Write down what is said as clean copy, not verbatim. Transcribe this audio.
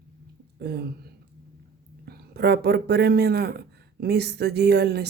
Прапор переміна місця діяльності.